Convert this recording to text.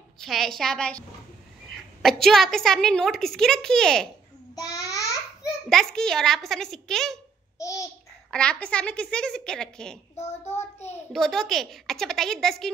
6। शाबाश। बच्चों आपके सामने नोट किसकी रखी है? 10। 10 की। और आपके सामने सिक्के? 1। और आपके सामने किसके के सिक्के रखे हैं? दो दो के। दो दो के। अच्छा बताइए, 10 की।